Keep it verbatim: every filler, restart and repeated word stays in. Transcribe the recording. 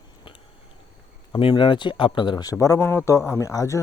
আমি ইমরান আছি আপনাদের পাশে। বরাবর মতো আমি আজও।